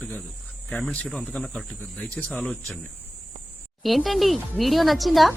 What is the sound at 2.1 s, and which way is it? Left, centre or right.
Speech, left.